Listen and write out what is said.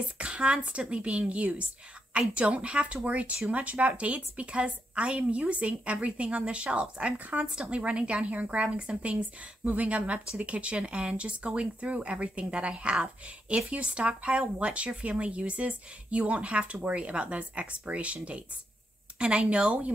Is constantly being used. I don't have to worry too much about dates because I am using everything on the shelves. I'm constantly running down here and grabbing some things, moving them up to the kitchen and just going through everything that I have. If you stockpile what your family uses, you won't have to worry about those expiration dates. And I know you